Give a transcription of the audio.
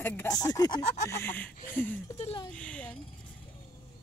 Ito lagi yan.